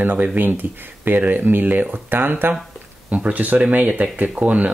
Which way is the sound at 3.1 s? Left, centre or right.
Right.